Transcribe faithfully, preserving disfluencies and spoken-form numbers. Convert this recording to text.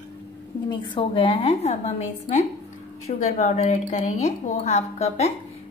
ये मिक्स हो गया है। अब हम इसमें sugar powder add करेंगे, वो हाफ कप है।